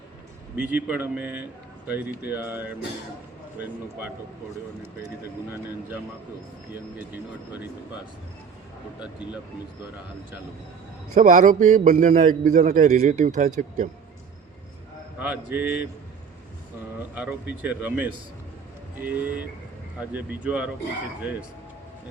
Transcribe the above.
બીજી પણ અમે કઈ રીતે આ એમણે ટ્રેનનો પાટો ફોડ્યો અને કઈ રીતે ગુનાને અંજામ આપ્યો એ અંગે ઝીણવટભરી તપાસ બોટાદ જિલ્લા પોલીસ દ્વારા હાલ ચાલુ. સાહેબ, આરોપી બંનેના એકબીજાના કંઈ રિલેટિવ થાય છે કે કેમ? હા, જે આરોપી છે રમેશ, એ આ જે બીજો આરોપી છે જયેશ.